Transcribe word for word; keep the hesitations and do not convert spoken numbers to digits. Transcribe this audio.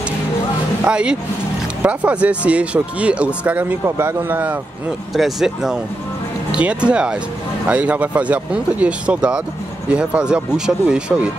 Aí, pra fazer esse eixo aqui, os caras me cobraram na trezentos, não, quinhentos reais. Aí já vai fazer a ponta de eixo soldado e refazer a bucha do eixo ali.